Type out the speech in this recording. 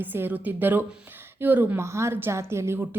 ಸೇರುತ್ತಿದ್ದರು. ಇವರು ಮಹಾರ್ ಜಾತಿಯಲ್ಲಿ ಹುಟ್ಟಿದರು.